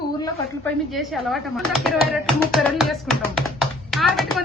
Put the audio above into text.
ఊర్లో కట్టెల పొయ్యి మీద చేసి అలవాటు. మనకు 20 రెట్లు 30 రెట్లు చేసుకుంటాం. ఆరబెట్టుకొని.